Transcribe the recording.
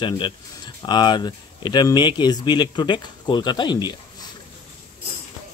Standard. আর এটা make SB Electrotech, Kolkata, India.